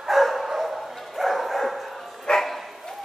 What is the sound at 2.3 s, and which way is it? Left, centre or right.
Bow-wow, centre.